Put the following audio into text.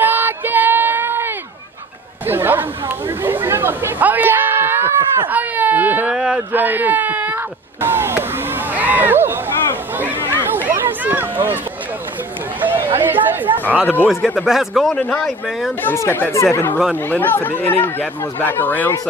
Ogden! Oh yeah! Oh yeah! Yeah, Jaden. Oh, the boys get the bats going tonight, man. They just got that 7-run limit for the inning. Gavin was back around, so.